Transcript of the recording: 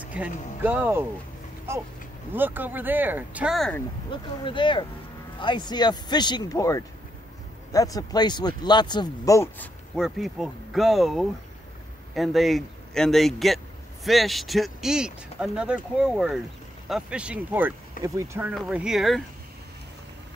Can go. Oh, look over there. Turn. Look over there. I see a fishing port. That's a place with lots of boats where people go and they get fish to eat. Another core word, a fishing port. If we turn over here,